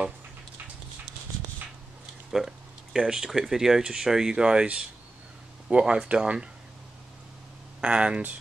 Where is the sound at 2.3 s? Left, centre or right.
Centre.